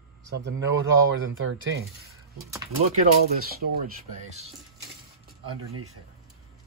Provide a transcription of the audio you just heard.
Something no taller than 13. Look at all this storage space underneath here.